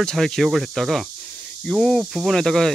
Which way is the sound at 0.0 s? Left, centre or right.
Centre.